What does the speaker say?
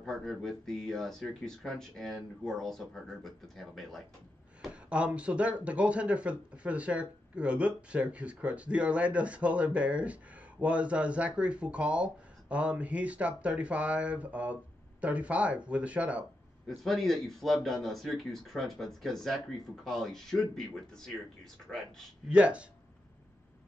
Partnered with the Syracuse Crunch and who are also partnered with the Tampa Bay Lightning. So they're the goaltender for the Syracuse Crunch, the Orlando Solar Bears, was Zachary Foucault. He stopped 35 with a shutout. It's funny that you flubbed on the Syracuse Crunch, but it's because Zachary Fucale should be with the Syracuse Crunch. Yes.